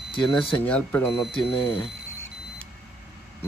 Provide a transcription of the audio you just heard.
Tiene señal, pero no tiene.